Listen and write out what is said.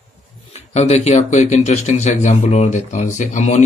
अब देखिए आपको एक इंटरेस्टिंग सा एग्जांपल और देता हूँ। जैसे अमोनिया।